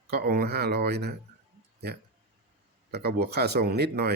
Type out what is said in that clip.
ก็องค์ละ500นะ เนี่ย แล้วก็บวกค่าส่งนิดหน่อย